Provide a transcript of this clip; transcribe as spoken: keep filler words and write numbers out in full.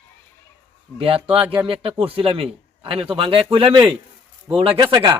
বিয়া তো আগে আমি একটা করছিলামই, আইনে তো ভাঙ্গায় কইলামই বউটা গেছে গা।